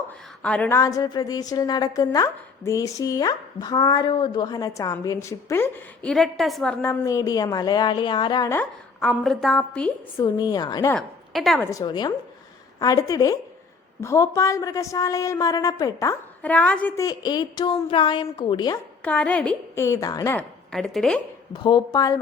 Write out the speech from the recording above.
അരുണാചൽ പ്രദേശിൽ നടക്കുന്ന ദേശീയ ഭാരോദ്വഹന ചാമ്പ്യൻഷിപ്പിൽ ഇരട്ട സ്വർണം നേടിയ മലയാളി ആരാണ്? അമൃത പി സുനിയാണ്. എട്ടാമത്തെ ചോദ്യം, അടുത്തിടെ ഭോപ്പാൽ മൃഗശാലയിൽ മരണപ്പെട്ട രാജ്യത്തെ ഏറ്റവും പ്രായം കൂടിയ കരടി ഏതാണ്? അടുത്തിടെ ഭോപ്പാൽ